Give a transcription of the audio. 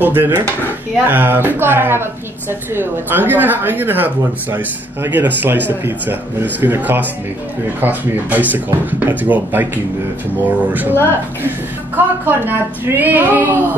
Dinner. Yeah, you gotta have a pizza too. It's I'm gonna have one slice. I get a slice of pizza, but it's gonna cost me. It's gonna cost me a bicycle. I have to go out biking tomorrow or something. Look, coconut tree.